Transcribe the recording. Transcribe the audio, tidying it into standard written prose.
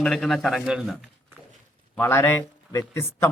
പങ്കെടുക്കുന്ന ചടങ്ങുകളിൽ നിന്ന് വളരെ വ്യത്യസ്തം.